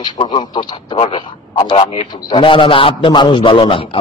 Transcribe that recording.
পর্যন্ত থাকতে পারবে না। আমি একটু না না না, আপনি মানুষ ভালো না।